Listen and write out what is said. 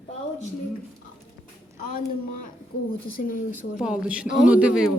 Палочник, а нема кого, це сильно сложно. Паличний. Воно диви.